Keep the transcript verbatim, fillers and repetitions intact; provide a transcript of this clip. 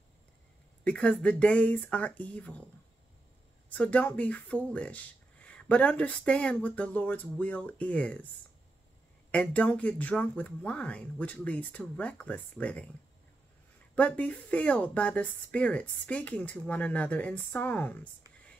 because the days are evil. So don't be foolish, but understand what the Lord's will is. And don't get drunk with wine, which leads to reckless living. But be filled by the Spirit, speaking to one another in psalms,